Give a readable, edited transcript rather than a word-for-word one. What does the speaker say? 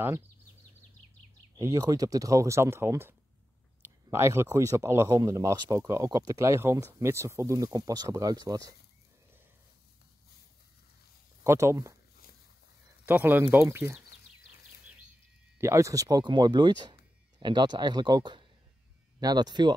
En hier groeit op de droge zandgrond. Maar eigenlijk groeien ze op alle gronden normaal gesproken. Ook op de kleigrond, mits er voldoende compost gebruikt wordt. Kortom, toch wel een boompje die uitgesproken mooi bloeit. En dat eigenlijk ook nadat veel